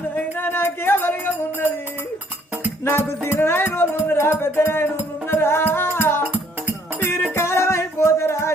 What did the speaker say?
అయినా నాకే వరగా ఉన్నది. నాకు చిన్ననాయన వాళ్ళు ఉన్నారా, పెద్ద నాయన వాళ్ళు ఉన్నారా? మీరు కాలమైపోతారా?